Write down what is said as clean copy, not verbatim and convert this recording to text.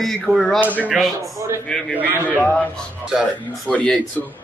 Corey Rogers. The goats. You feel me? We in here. Shout out U48 too.